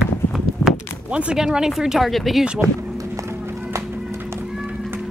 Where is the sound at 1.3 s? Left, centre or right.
Centre.